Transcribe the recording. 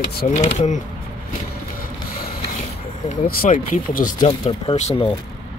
So nothing. It looks like people just dumped their personal.